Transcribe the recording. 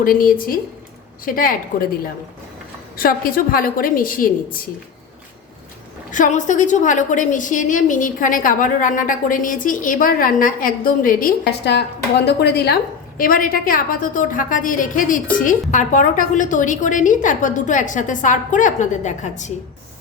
করে নিয়েছি, সেটা অ্যাড করে দিলাম। সব কিছু ভালো করে মিশিয়ে নিচ্ছি। সমস্ত কিছু ভালো করে মিশিয়ে নিয়ে মিনিট খানেক আবারও রান্নাটা করে নিয়েছি। এবার রান্না একদম রেডি। গ্যাসটা বন্ধ করে দিলাম। এবার এটাকে আপাতত ঢাকা দিয়ে রেখে দিচ্ছি। আর পরোটাগুলো তৈরি করে নিই, তারপর দুটো একসাথে সার্ভ করে আপনাদের দেখাচ্ছি।